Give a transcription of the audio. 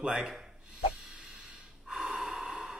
Like.